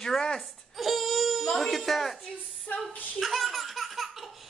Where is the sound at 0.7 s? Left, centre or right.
Centre.